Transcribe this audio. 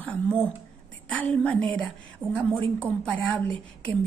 Amó de tal manera, un amor incomparable, que envió